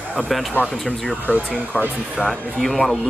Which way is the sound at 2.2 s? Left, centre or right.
Left.